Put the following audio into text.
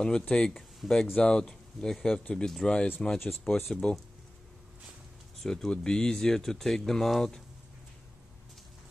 When we take bags out, they have to be dry as much as possible, so it would be easier to take them out.